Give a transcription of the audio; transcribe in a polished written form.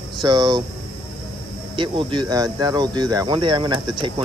So it will do, that'll do that. One day I'm gonna have to take one.